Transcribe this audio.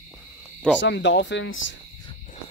Bro. Some dolphins.